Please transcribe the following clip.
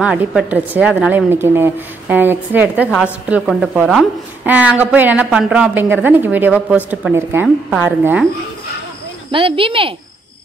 அடிபட்டுருச்சு. அதனால இன்னைக்கு எக்ஸ்ரே எடுத்து ஹாஸ்பிட்டல் கொண்டு போகிறோம். அங்கே போய் என்னென்ன பண்ணுறோம் அப்படிங்கிறத இன்னைக்கு வீடியோவாக போஸ்ட் பண்ணியிருக்கேன், பாருங்கள். பீமே.